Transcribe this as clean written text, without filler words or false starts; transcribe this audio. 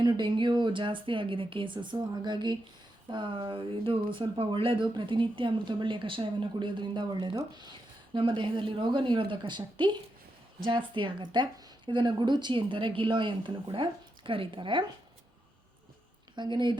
Dengue ಜಾಸ್ತಿ ಆಗಿದೆ cases, ಹಾಗಾಗಿ ಇದು ಸ್ವಲ್ಪ ಒಳ್ಳೆಯದು. ಪ್ರತಿನಿತ್ಯ ಅಮೃತಬಳ್ಳಿಯ ಕಷಾಯವನ್ನು ಕುಡಿಯೋದ್ರಿಂದ ಒಳ್ಳೆಯದು. ನಮ್ಮ ದೇಹದಲ್ಲಿ ರೋಗ ನಿರೋಧಕ ಶಕ್ತಿ ಜಾಸ್ತಿ ಆಗುತ್ತೆ. ಇದನ್ನು ಗುಡುಚಿ ಅಂತಾರೆ, ಗಿಲಾಯ್ ಅಂತಲೂ ಕೂಡ ಕರೀತಾರೆ. ಹಾಗೆಯೇ.